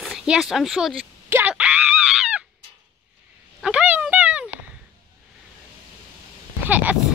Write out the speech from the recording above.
Yes, I'm sure. Just go. Ah! I'm coming down. Yes.